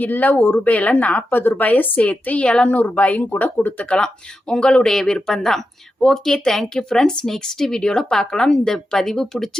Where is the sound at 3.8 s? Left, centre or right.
Centre.